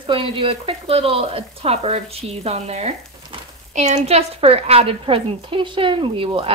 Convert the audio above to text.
Going to do a quick little topper of cheese on there. And just for added presentation, we will